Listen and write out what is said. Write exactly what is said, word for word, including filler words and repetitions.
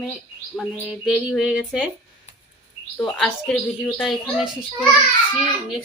মানে দেরি হয়ে গেছে, তো আজকের ভিডিওটা এখানে শেষ করে দিচ্ছি। নেক্সট।